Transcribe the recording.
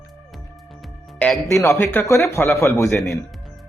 একদিন অপেক্ষা করে ফলাফল বুঝে নিন।